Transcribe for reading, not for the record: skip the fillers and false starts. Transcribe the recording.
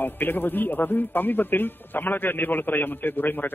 திலகவதி, அதாவது சமீபத்தில் தமிழக நீர்வளத்துறை அமைச்சர் துரைமுருகன்.